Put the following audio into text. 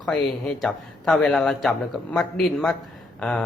ค่อยให้จับ ถ้าเวลาเราจับเนี่ยก็มักดิ้นมัก